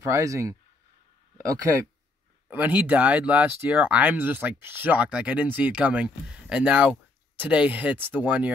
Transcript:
Surprising. Okay, when he died last year, I'm just like shocked. Like I didn't see it coming. And now today hits the 1 year.